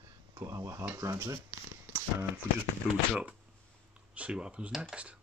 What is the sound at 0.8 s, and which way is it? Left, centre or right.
Speech, right.